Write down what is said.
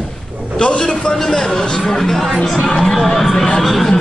Those are the fundamentals.